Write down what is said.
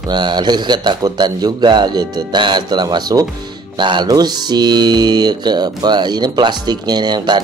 Nah, ada ketakutan juga gitu. Nah, setelah masuk, lalu si ini plastiknya ini yang tadi.